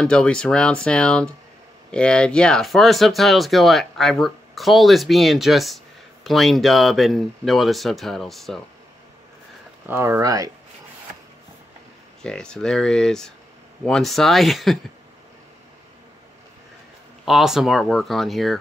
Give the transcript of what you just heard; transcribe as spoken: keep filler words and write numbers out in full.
Dolby Surround Sound. And yeah, as far as subtitles go, I, I recall this being just plain dub and no other subtitles. So, all right. Okay, so there is one side. Awesome artwork on here.